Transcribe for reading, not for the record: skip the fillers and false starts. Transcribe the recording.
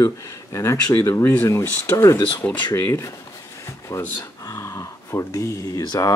And actually, the reason we started this whole trade was for these.